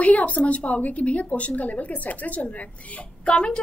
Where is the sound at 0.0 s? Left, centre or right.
Left.